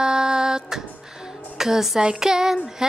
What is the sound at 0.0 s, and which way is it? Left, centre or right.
Music, centre.